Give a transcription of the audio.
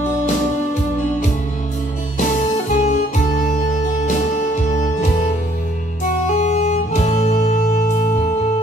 (no speech)